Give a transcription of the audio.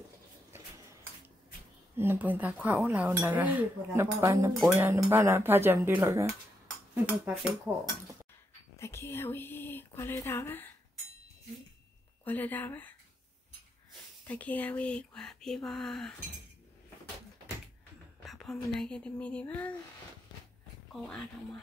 နပုၢ်သးခွါအိၣ်လၢအိၣ်နဂၤ, နပၢ်နပိာ်ယၤ နဘၣ်နဖးကၠီမဒုလီၤဂၤ, တၢ်ခံဂၤဝံၤ ကွၢ်လၢဒၣ်ဘၣ်, ကွၢ်လၢဒၣ်ဘၣ်, တၢ်ခံဂၤဝံၤ ကွၢ်ဖံဘၣ်, ဖးဖီမနၤက့တမံၤဒံးဘၣ်, ကိးအါထီၣ်မး.